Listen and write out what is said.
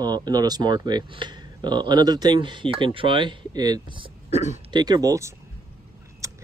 not a smart way. Another thing you can try is take your bolts.